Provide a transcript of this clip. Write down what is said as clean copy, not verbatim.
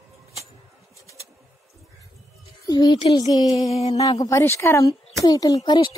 వీటికి నాకు పరిష్కారం.